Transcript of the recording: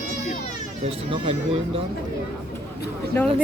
Soll ich dir noch einen holen dann? No.